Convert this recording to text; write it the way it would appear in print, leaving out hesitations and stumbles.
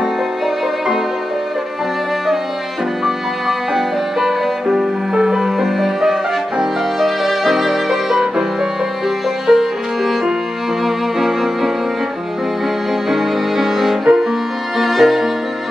(no speech)